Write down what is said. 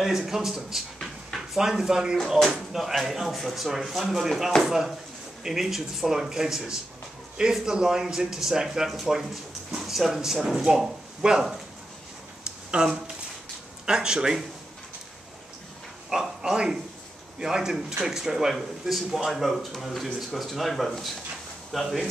A is a constant. Find the value of, not A, alpha, sorry, find the value of alpha in each of the following cases. If the lines intersect at the point 7, 7, 1. Well, actually, I didn't twig straight away. This is what I wrote when I was doing this question. I wrote that the